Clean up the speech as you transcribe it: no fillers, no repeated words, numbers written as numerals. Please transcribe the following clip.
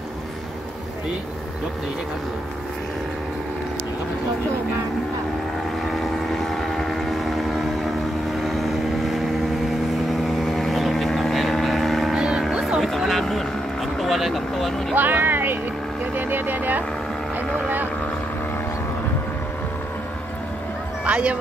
นี่ยกตีให้เขาดู เดี๋ยวเขามา เขาโทรมาค่ะ ลง TikTok ได้เลยมา เออ สองลำนู่นสองตัวเลยสองตัวนู่นอีกตัว ว้ายเดี๋ยวเดี๋ยวเดี๋ยวเดี๋ยวเดี๋ยวไอ้นู่นแล้ว ไปอย่า